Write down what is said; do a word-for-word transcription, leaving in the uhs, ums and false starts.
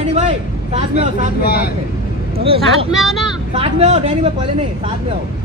Danny भाई साथ में आओ, साथ में, साथ में। साथ में आओ ना। साथ में आओ डैनी भाई, पहले नहीं, साथ में आओ।